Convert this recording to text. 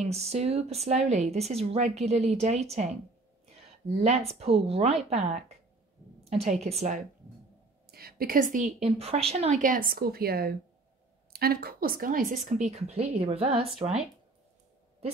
Super slowly. This is regularly dating. Let's pull right back and take it slow. Because the impression I get, Scorpio, and of course, guys, this can be completely reversed, right?